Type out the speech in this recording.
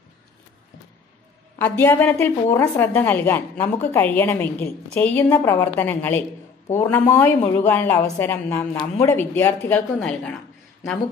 അധ്യാപനത്തിൽ പൂർണ്ണ ശ്രദ്ധ നൽകാൻ നമുക്ക് കഴിയണമെങ്കിൽ ചെയ്യുന്ന പ്രവർത്തനങ്ങളിൽ പൂർണ്ണമായും മുഴുകാനുള്ള അവസരം നാം നമ്മുടെ വിദ്യാർത്ഥികൾക്ക് നൽകണം. നമുക്ക്.